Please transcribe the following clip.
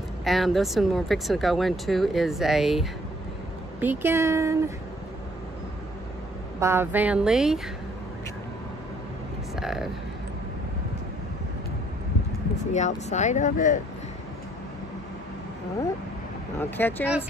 And this one we're fixing to go into is a Beacon by Vanleigh. So, this is the outside of it. All right, I'll catch you.